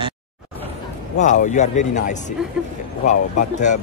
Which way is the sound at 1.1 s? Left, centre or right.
Left.